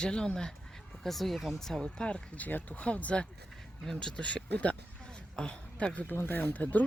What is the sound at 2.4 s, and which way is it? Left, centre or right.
Speech, left.